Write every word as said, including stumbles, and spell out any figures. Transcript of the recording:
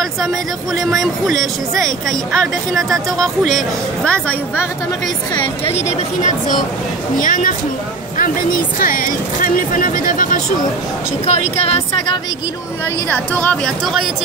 צמא וכולי מים וכולי, שזה כי על בחינת התורה וכולי, ואז יברך את עמך ישראל, כי על ידי בחינת זו נהיה אנחנו עם בני ישראל, איתכם לפניו לדבר חשוב, שכל עיקר השגה וגילוי על ידי התורה, והתורה יציאה.